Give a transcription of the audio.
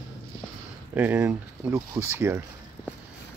And look who's here.